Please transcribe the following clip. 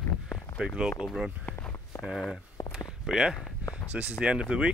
Big local run. But yeah, so this is the end of the week.